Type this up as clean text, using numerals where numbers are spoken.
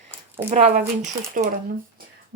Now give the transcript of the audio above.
Убрала в іншу сторону.